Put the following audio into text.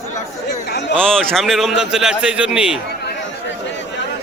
ও, সামনে রমজান চলে আসছে এই জন্যই।